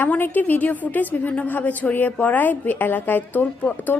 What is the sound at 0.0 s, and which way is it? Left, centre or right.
A woman's voice, left.